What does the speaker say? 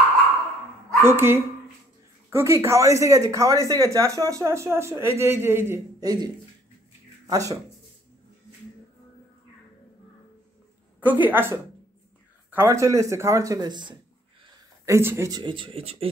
Cookie, cookie, খাবার এসে গেছে, খাবার এসে গেছে, আসো আসো আসো আসো, এই যে এই যে এই যে এই যে, আসো কুকি, আসো, খাবার চলে এসছে, খাবার চলে এসছে, এই যে এই যে এই যে এই যে।